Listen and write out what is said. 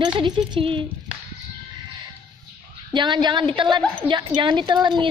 Nggak usah dicuci. Jangan ditelan, jangan ditelan.